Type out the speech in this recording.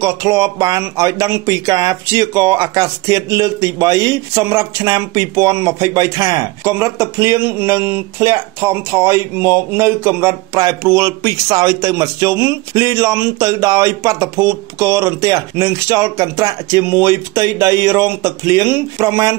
ក៏ធ្លាប់បានឲ្យដឹងពីការព្យាករណ៍អាកាសធាតុលើកទី3សម្រាប់ឆ្នាំ2023ថា កម្រិតទឹកភ្លៀងនឹងធ្លាក់ថមថយមកនៅកម្រិតប្រែប្រួលពីខ្សោយទៅមធ្យម លាយឡំទៅដោយបាតុភូតផ្គររន្ទះនិងខ្យល់កន្ត្រាក់ជាមួយផ្ទៃដីរងទឹកភ្លៀងប្រមាណ។